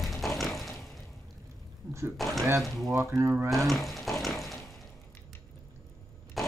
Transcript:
Bunch of crabs walking around.